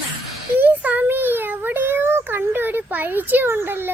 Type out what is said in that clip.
ഈ സമയം എവിടെയോ കണ്ടൊരു പരിചയമുണ്ടല്ലോ.